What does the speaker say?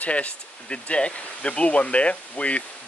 Test the deck, the blue one there, with